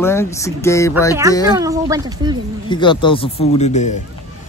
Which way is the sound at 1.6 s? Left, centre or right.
Centre.